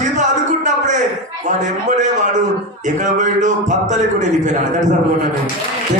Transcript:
ఏదో అనుకున్నప్పుడే వాడు ఎమ్మడే వాడు ఎక్కడ పోయిండో పత్త లేకుండా వెళ్ళిపోయినాడు. కానీ సరిపోతాడు.